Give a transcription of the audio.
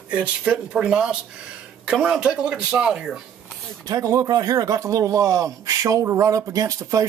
It's fitting pretty nice. Come around and take a look at the side here. Take a look right here. I got the little shoulder right up against the face.